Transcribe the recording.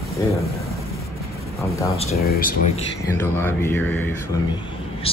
Yeah, man. I'm downstairs, like in the lobby area, you feel me?